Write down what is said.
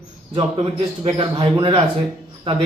যে অপটোমেট্রিস্ট বেকার ভাই বোনেরা আছে তাদের।